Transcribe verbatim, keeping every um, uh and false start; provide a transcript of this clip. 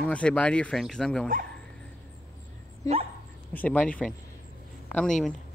You wanna say bye to your friend, 'cause I'm going. Yeah. Say bye to your friend. I'm leaving.